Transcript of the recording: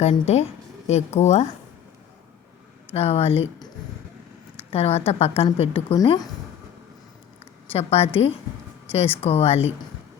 కంటే ఎక్కువ రావాలి. తర్వాత పక్కన పెట్టుకుని చపాతీ చేసుకోవాలి.